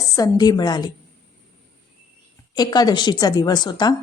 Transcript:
संधी मिळाली. एकादशीचा दिवस होता.